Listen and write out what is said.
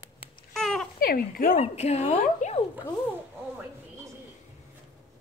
There we go. There we go. Here we go. Oh, my baby.